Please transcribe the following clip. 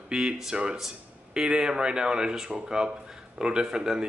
Beat. So it's 8 a.m. right now and I just woke up. A little different than the